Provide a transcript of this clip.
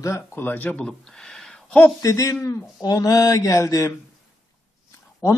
Da kolayca bulup. Hop dedim, 10'a geldim.